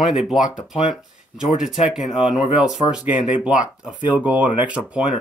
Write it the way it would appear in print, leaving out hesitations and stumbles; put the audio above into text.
They blocked a punt. Georgia Tech in Norvell's first game, they blocked a field goal and an extra point or